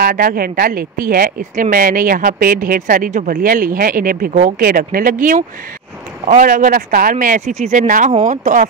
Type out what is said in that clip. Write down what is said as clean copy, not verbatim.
आधा घंटा लेती है, इसलिए मैंने यहाँ पे ढेर सारी जो भलियाँ ली हैं इन्हें भिगो के रखने लगी हूँ। और अगर अफ्तार में ऐसी चीज़ें ना हो तो।